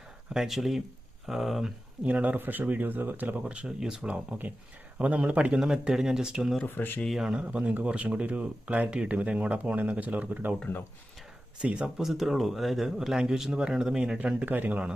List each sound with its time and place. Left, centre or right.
0.3 s speech: centre
2.0 s speech: right
3.8 s speech: centre
4.1 s speech: right
5.5 s speech: centre
6.7 s speech: left
7.3 s speech: right
11.6 s speech: right
11.9 s speech: centre
14.4 s speech: right